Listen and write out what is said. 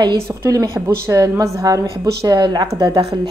Surtout اللي ما يحبوش المزهر، ما يحبوش العقدة داخل.